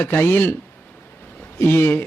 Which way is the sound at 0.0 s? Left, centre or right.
Left.